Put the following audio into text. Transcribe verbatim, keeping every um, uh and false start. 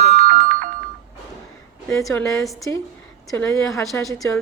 দিয়ে চলে এসেছি, চলে যেয়ে হাসাহাসি চল।